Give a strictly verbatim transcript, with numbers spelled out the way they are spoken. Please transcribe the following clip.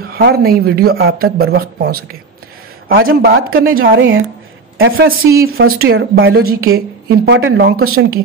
हर नई वीडियो आप तक बर वक्त पहुंच सके। आज हम बात करने जा रहे हैं F S C first year biology के important long question की।